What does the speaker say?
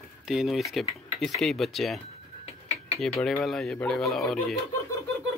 तीनों इसके ही बच्चे हैं, ये बड़े वाला, ये बड़े वाला और ये।